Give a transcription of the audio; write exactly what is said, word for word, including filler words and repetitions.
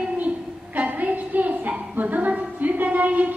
に各駅停車元町中華街行き。